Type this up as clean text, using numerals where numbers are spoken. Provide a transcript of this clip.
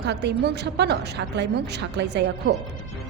Bwkhaktwi mungsa phano saklaimung saklaijayakho.